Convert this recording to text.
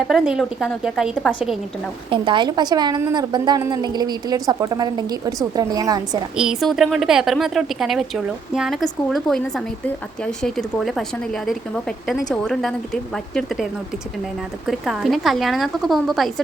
Paper എന്തെങ്കിലും ഒട്ടിക്കാൻ നോക്കിയാൽ കയ്യിൽ പശ കഴിഞ്ഞിട്ടുണ്ടാവും. എന്തായാലും പശ വേണമെന്ന് നിർബന്ധമാണെന്നുണ്ടെങ്കിൽ വീട്ടിലൊരു സപ്പോർട്ടർമാരുണ്ടെങ്കിൽ ഒരു സൂത്രം ഉണ്ട്, ഞാൻ കാണിച്ചു തരാം. ഈ സൂത്രം കൊണ്ട് പേപ്പർ മാത്രം ഒട്ടിക്കാനേ പറ്റുള്ളൂ. ഞാനൊക്കെ സ്കൂളിൽ പോയിരുന്ന സമയത്ത് അത്യാവശ്യമായിട്ട് ഇതുപോലെ പശ ഒന്നും ഇല്ലാതിരിക്കുമ്പോൾ പെട്ടെന്ന് ചോറുണ്ടാന്ന് നോക്കിയിട്ട് വറ്റെടുത്തിട്ടായിരുന്നു ഒട്ടിച്ചിട്ടുണ്ടായിരുന്നത്. അതൊക്കെ ഒരു കാലം. പിന്നെ കല്യാണങ്ങൾക്കൊക്കെ പോകുമ്പോൾ പൈസ.